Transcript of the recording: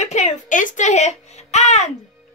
Play with is still here, and.